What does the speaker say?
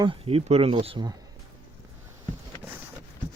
І переносимо.